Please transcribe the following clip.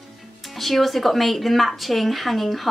She also got me the matching hanging